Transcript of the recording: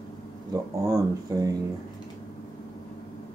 The arm thing.